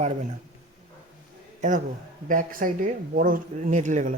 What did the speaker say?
পারবে না। এ দেখো, ব্যাক সাইডে বড় নেট লেগে গেল।